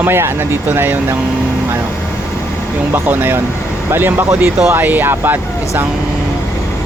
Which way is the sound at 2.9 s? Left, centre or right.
Right.